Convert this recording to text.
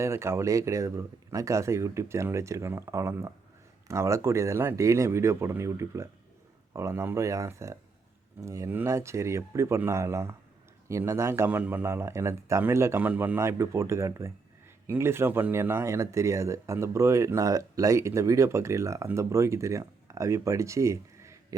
எனக்கு கவலையே கிடையாது ப்ரோ. எனக்கு ஆசை யூடியூப் சேனல் வச்சுருக்கணும், அவ்வளோதான். நான் வளர்க்கக்கூடியதெல்லாம் டெய்லியும் வீடியோ போடணும் யூடியூப்பில், அவ்வளோதான் ப்ரோ என் ஆசை. என்ன சரி எப்படி பண்ணாலாம், என்ன தான் கமெண்ட் பண்ணாலும், எனக்கு தமிழில் கமெண்ட் பண்ணால் எப்படி போட்டு காட்டுவேன், இங்கிலீஷில் பண்ணேன்னா எனக்கு தெரியாது. அந்த ப்ரோ நான் இந்த வீடியோ பார்க்குறீல்ல, அந்த ப்ரோய்க்கு தெரியும். அவி படித்து.